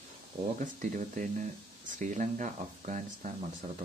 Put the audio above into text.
August 27-ന് Sri Lanka Afghanistan മത്സരത്തോടെ.